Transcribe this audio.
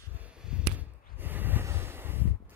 (no speech)